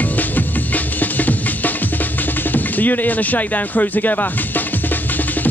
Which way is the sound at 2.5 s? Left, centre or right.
Left.